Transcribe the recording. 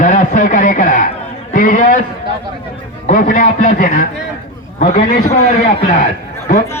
जरा सहकार्य करा. तेजस गोपणे आपलाच आहे ना? मग गणेश पवार बी आपलाच.